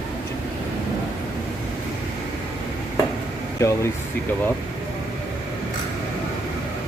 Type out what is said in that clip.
Peshawari seekh kebab.